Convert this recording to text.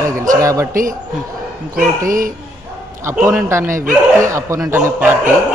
తెలుసు కాబట్టి. ఇంకోటి, అపోనెంట్ అనే వ్యక్తి, అపోనెంట్ అనే పార్టీ.